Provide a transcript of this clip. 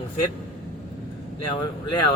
เสร็จ แล้ว